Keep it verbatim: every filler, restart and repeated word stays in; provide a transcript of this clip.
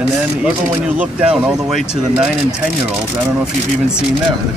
And then even when you look down all the way to the nine and ten year olds, I don't know if you've even seen them. The